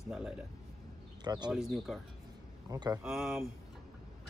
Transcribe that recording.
Not like that. Gotcha. All these new car. Okay.